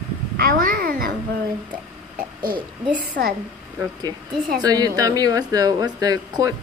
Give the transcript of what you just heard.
I want a number with the 8. This one. Okay. This has So you tell me what's the code?